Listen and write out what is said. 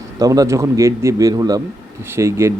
তো আমরা যখন গেট দিয়ে বের হলাম, সেই গেট।